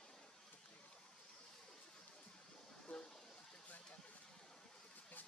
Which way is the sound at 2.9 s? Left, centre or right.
Left.